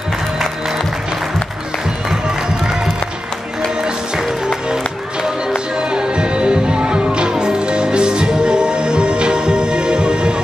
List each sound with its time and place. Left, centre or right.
5.8 s music: right